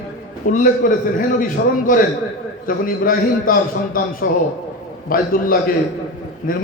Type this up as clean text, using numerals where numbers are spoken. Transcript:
উল্লেখ করেছেন, হে নবী স্মরণ করেন যখন ইব্রাহিম তার সন্তান সহ বাইতুল্লাহকে নির্মাণ।